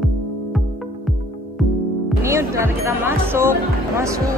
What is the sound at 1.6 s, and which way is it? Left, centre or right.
Music, centre.